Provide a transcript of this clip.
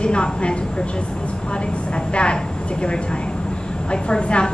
Did not plan to purchase these products at that particular time. Like, for example,